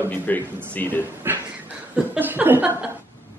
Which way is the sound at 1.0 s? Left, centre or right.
Right.